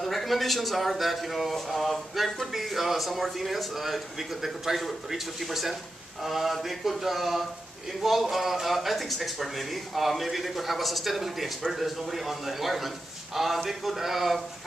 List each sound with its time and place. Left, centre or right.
0.0 s a man's voice: centre